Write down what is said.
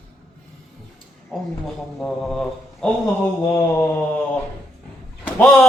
Allah Allah. Allah Allah.